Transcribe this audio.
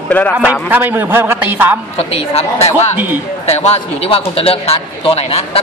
เป็นระดับ ถ้าไม่ 3 ถ้าไม่มือเพิ่มก็ตีซ้ำ ก็ตีซ้ำแต่ว่า โคตรดี แต่ว่าอยู่ที่ว่าคุณจะเลือก hard ตัวไหนนะ